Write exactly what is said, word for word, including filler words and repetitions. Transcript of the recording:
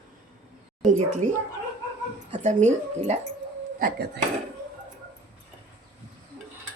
घेतली. आता मी हिला टाकत आहे.